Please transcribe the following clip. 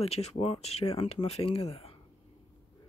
It just walked straight onto my finger there.